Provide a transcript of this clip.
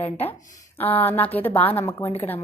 నాకైతే బాగా నమ్మకం అండి ఇక్కడ.